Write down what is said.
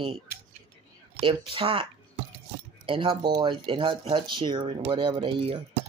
If Tot and her boys and her children, whatever they are,